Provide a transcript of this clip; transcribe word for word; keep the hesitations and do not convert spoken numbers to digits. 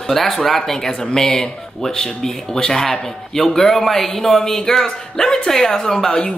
So that's what I think as a man, what should be, what should happen. Your girl might, you know what I mean? Girls, let me tell y'all something about you.